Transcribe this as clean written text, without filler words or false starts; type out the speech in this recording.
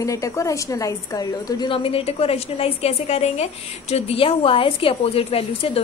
Denominator को rationalise कर लो। तो डिनोमिनेटर को रैशनलाइज कैसे करेंगे, जो दिया हुआ है इसकी अपोजिट वैल्यू से।